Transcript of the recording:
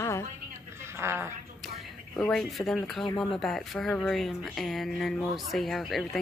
Hi. We're waiting for them to call Mama back for her room, and then we'll see how everything.